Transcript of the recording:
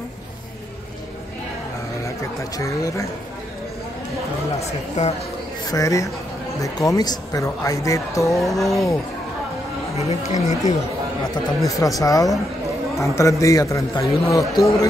La verdad que está chévere. Esta es la sexta feria de cómics, pero hay de todo. Miren qué nítido. Hasta están disfrazados. Están 3 días, 31 de octubre.